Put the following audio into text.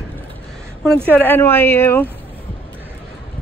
Wanted to go to NYU.